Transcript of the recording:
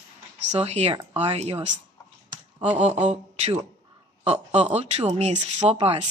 So here I use 0002. 002 means 4 bars.